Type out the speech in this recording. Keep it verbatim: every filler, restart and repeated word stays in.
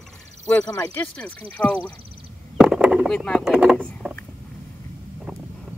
Work on my distance control with my wedges.